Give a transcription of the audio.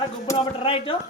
గుంపులో ఒకటి రైట్.